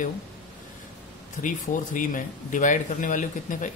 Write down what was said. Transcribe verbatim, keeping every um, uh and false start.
हो, three four three में divide करने वाले हो कितने का?